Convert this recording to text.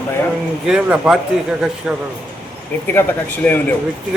ఇంకేం లే, పార్టీ కక్ష. వ్యక్తిగత కక్షలు ఏమి లేవు. వ్యక్తిగత.